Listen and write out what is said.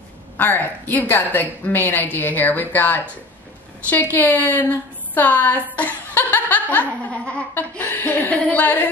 All right, you've got the main idea here. We've got chicken, sauce, lettuce.